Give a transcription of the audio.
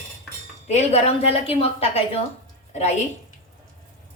तेल गरम झालं की मग टाकायचं राई.